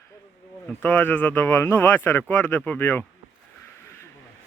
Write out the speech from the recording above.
Теж задоволений. Ну, Вася рекорди побив.